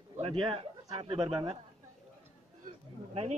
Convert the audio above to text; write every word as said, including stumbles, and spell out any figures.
Nah, dia sangat lebar banget. Nah, ini.